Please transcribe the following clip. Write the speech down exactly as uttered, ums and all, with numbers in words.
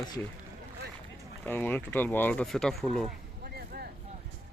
আছে, তার মানে টোটাল বারোটা সেট আপ হলো।